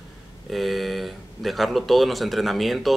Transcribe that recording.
Dejarlo todo en los entrenamientos.